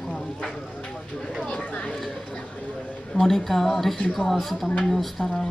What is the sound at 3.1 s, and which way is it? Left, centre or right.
A woman's voice, centre.